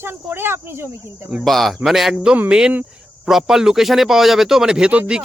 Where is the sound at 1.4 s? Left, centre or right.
Centre.